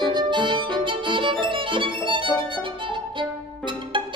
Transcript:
(no speech)